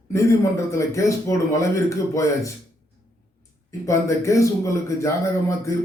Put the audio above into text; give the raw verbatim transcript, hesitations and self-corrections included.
நீதிமன்றத்தில் கேஸ் போடும் அளவிற்கு போயாச்சு. இப்போ அந்த கேஸ் உங்களுக்கு ஜாதகமாக தீர்ப்பு.